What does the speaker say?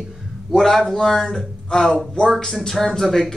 What I've learned works in terms of a